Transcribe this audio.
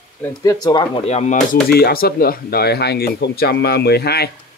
Lên tiếp cho bác một em Juji áp suất nữa, đời 2012.